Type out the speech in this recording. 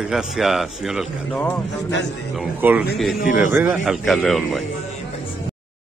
Gracias, señor alcalde. No, gracias. Don Jorge Gil Herrera, alcalde de Olmué.